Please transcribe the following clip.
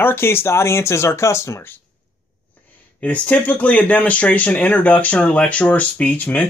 Our case, the audience is our customers. It is typically a demonstration, introduction, or lecture or speech meant